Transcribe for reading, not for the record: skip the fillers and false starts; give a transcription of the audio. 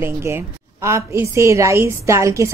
लेंगे। आप इसे राइस दाल के